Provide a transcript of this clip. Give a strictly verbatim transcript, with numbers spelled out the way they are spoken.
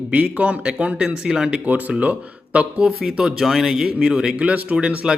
BCom accountancy లాంటి కోర్సుల్లో తక్కువ ఫీతో జాయిన్ అయ్యి మీరు రెగ్యులర్ స్టూడెంట్స్ లాగా.